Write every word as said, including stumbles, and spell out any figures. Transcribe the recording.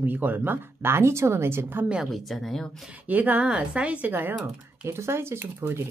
이거 얼마? 만 이천 원에 지금 판매하고 있잖아요. 얘가 사이즈가요. 얘도 사이즈 좀 보여드릴게요.